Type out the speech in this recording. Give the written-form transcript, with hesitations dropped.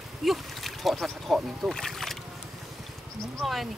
哟，错错错错，你做。毋好啊你。